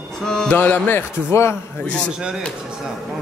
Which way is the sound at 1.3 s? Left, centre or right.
Left.